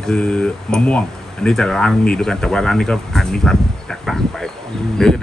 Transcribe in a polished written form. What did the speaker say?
คือมะม่วง อันนี้แต่ละร้านมีด้วยกันแต่ว่าร้านนี้ก็อาจมีความแตกต่างไปหรือ